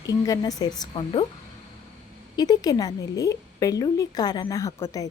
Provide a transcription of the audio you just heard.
ಇಂಗನ್ನು ಸೇರಿಸ್ಕೊಂಡು ಇದಕ್ಕೆ ನಾನಿಲ್ಲಿ ಬೆಳ್ಳುಳ್ಳಿ ಖಾರನ ಹಾಕೋತಾ.